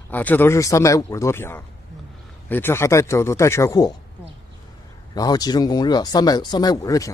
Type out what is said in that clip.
啊，这都是350多平，哎，这还带车库，对。然后集中供热，350平。